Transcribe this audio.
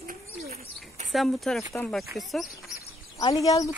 Sen bu taraftan bak Yusuf. Ali gel bu.